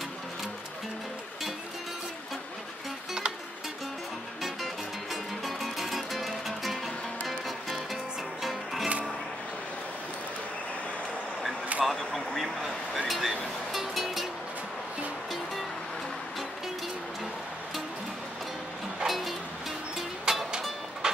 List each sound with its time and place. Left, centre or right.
5.1 s music: centre
11.8 s a sound: centre
13.7 s music: centre
19.0 s music: centre
20.3 s music: centre
21.0 s train: centre